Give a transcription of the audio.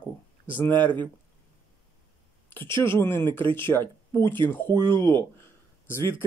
З нервів. То чого ж вони не кричать "Путін хуйло" з відкритим